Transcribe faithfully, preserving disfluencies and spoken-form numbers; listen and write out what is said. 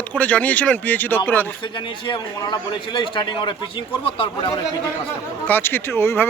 করে জানিয়েছিলেন পিএইচই দপ্তর? আমরা অবশ্যই জানিয়েছি এবং ওনারা বলেছিল স্টার্টিং আমরা পিচিং করবো, তারপরে আমরা পিচিং কাজটা করবো। কাজ কি ঠিক ওইভাবে?